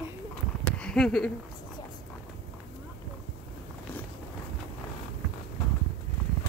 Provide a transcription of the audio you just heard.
Сейчас.